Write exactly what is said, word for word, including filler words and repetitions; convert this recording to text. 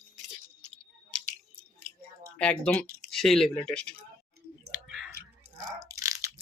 একদম সেই লেভেলের টেস্ট।